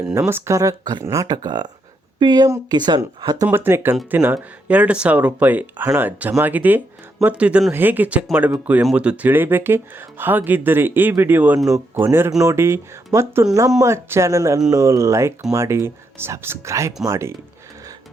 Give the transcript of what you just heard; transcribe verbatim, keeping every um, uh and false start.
ನಮಸ್ಕಾರ Karnataka. P M Kisan ಹತ್ತೊಂಬತ್ತನೇ ಕಂತಿನ ಎರಡು ಸಾವಿರ ರೂಪಾಯಿ ಹಣ ಜಮಾಗಿದೆ ಮತ್ತು ಇದನ್ನು ಹೇಗೆ ಚೆಕ್ ಮಾಡಬೇಕು ಎಂಬುದು ತಿಳಿಯಬೇಕೆ? ಹಾಗಿದ್ದರೆ ಈ ವಿಡಿಯೋವನ್ನು ಕೊನೆವರೆಗೂ ನೋಡಿ ಮತ್ತು ನಮ್ಮ ಚಾನಲನ್ನು ಲೈಕ್ ಮಾಡಿ, ಸಬ್ಸ್ಕ್ರೈಬ್ ಮಾಡಿ.